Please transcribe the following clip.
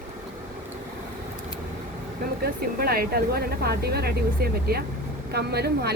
നമുക്ക് സിമ്പിളായിട്ട് അതുപോലെ തന്നെ പാർട്ടി വെയർ ആയിട്ട് യൂസ് ചെയ്യാൻ പറ്റിയ കമ്മലും മാല.